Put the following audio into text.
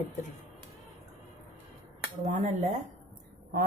எடுத்துடலாம். ஒரு வானலில்.